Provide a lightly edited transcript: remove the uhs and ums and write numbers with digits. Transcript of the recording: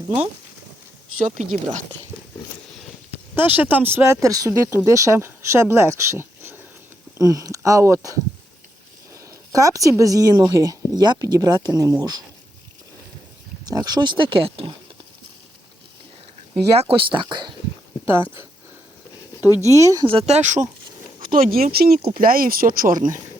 Одно все підібрати. Та ще там светр сюди-туди ще б легше. А от капці без її ноги я підібрати не можу. Так, щось таке то. Якось так. Так. Тоді за те, що хто дівчині купляє все чорне.